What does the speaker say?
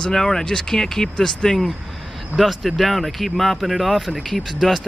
An hour, and I just can't keep this thing dusted down. I keep mopping it off and it keeps dusting.